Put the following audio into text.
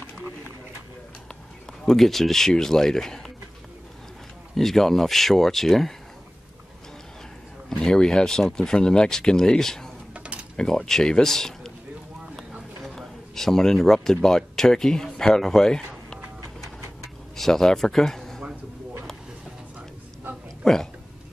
We'll get to the shoes later. He's got enough shorts here. And here we have something from the Mexican leagues. I got Chivas. Somewhat interrupted by Turkey, Paraguay, South Africa. Well,